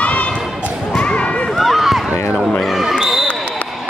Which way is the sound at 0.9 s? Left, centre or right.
Left.